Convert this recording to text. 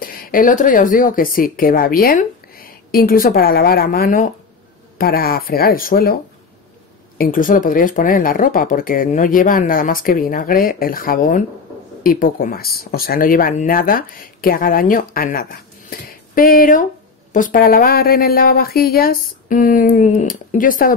El otro ya os digo que sí, que va bien, incluso para lavar a mano, para fregar el suelo, incluso lo podríais poner en la ropa, porque no lleva nada más que vinagre, el jabón y poco más. O sea, no lleva nada que haga daño a nada. Pero, pues para lavar en el lavavajillas, yo he estado